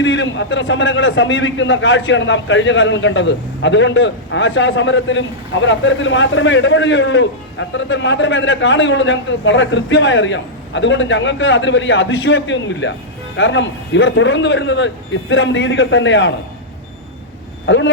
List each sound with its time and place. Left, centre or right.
0.0 s a man's voice: left
17.7 s a man's voice: left